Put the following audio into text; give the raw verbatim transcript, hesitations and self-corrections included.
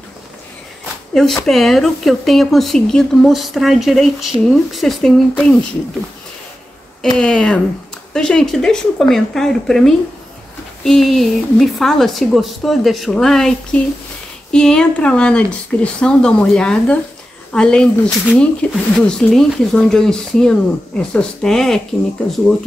Eu espero que eu tenha conseguido mostrar direitinho, que vocês tenham entendido. É, gente, deixa um comentário para mim e me fala se gostou, deixa o like e entra lá na descrição, dá uma olhada, além dos, link, dos links onde eu ensino essas técnicas, o outro.